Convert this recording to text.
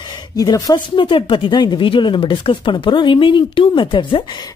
இதில் first method பற்றி தான் இந்த வீடியோவில் நம்ம டிஸ்கஸ் பண்ண போகிறோம். Remaining two மெத்தட்ஸை